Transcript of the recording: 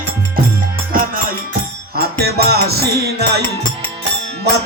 কানাই হাতে বাঁশি নাই।